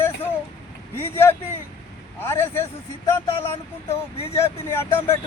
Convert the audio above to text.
BJP RSS సిద్ధాంతాలు అనుకుంటూ బీజేపీని అడ్డం.